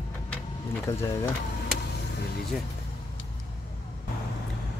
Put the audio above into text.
ये निकल जाएगा, ये लीजिए।